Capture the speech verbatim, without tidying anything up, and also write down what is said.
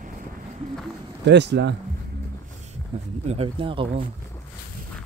Tesla. Malapit na ako.